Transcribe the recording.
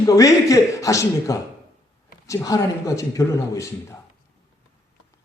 왜 이렇게 하십니까? 지금 하나님과 지금 변론하고 있습니다.